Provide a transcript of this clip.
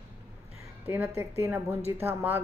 तेन त्यक्तेन भुञ्जीथा मा।